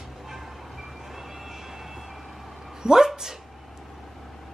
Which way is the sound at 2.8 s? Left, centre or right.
Centre.